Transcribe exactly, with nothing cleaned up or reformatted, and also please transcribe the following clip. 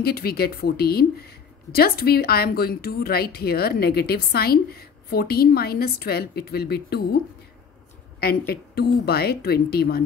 It we get fourteen. Just we I am going to write here negative sign. fourteen minus twelve, it will be two, and it two by twenty-one.